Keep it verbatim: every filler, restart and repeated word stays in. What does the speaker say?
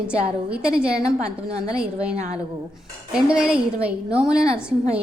ఇతని జననం పంతొమ్మిది వందల ఇరవై నాలుగు. రెండు వేల ఇరవై నోముల నరసింహయ్య.